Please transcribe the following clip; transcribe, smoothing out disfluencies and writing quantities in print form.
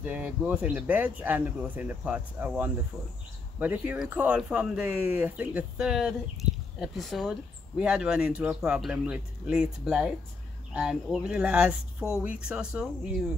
The growth in the beds and the growth in the pots are wonderful. But if you recall from the, I think the third episode, we had run into a problem with late blight. And over the last 4 weeks or so, we